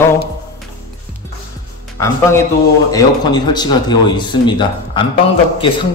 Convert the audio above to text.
안방에도 에어컨이 설치가 되어 있습니다. 안방답게